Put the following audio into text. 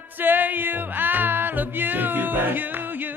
Tell you I love you, you, you.